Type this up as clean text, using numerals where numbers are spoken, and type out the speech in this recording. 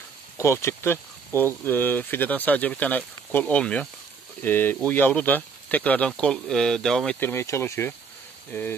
Kol çıktı. O fideden sadece bir tane kol olmuyor. O yavru da tekrardan kol devam ettirmeye çalışıyor.